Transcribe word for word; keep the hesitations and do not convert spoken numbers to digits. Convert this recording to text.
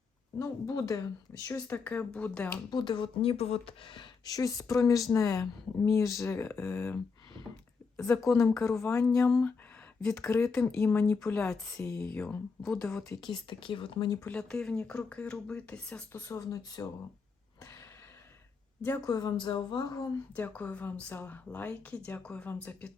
Ну, буде, щось таке буде. Буде от, ніби от щось проміжне між е, законним керуванням, відкритим і маніпуляцією. Буде от якісь такі от маніпулятивні кроки робитися стосовно цього. Дякую вам за увагу, дякую вам за лайки, дякую вам за підписку.